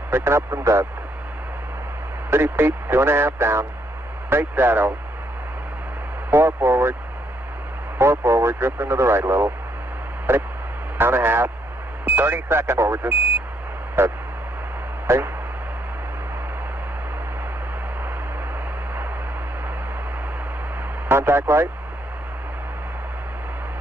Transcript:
Picking up some dust. 30 feet, 2.5 down. Straight shadow. 4 forward. 4 forward, drifting to the right a little. Down a half. 30 seconds. Forward, just. Okay. Contact light.